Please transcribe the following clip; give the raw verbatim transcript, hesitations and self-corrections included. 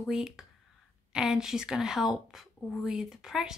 Week, and she's gonna help with practice.